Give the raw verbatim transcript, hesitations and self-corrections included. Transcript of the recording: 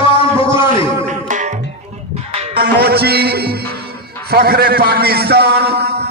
Bugulani Mochi Fakhre Pakistan.